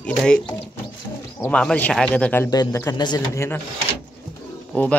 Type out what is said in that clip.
يضايقكم، وما عملش حاجة، ده غلبان، ده كان نازل من هنا. وبقى.